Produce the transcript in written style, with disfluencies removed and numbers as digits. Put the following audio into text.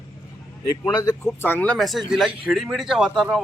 एकूणच एक खूप चांगला मेसेज दिला की खेडीमेडीच्या वातावरणात.